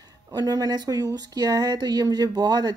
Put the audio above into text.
उनमें मैंने इसको यूज़ किया है, तो ये मुझे बहुत।